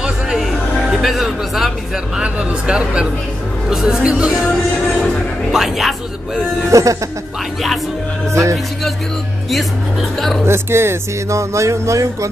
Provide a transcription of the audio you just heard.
Y me se los prestaba a mis hermanos los carros, pero pues es que no, payaso se puede decir. Payaso. ¿Para qué chingados quiero 10 putos carros? Es que sí, no hay un.